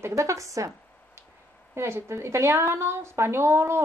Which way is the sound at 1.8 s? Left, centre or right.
Right.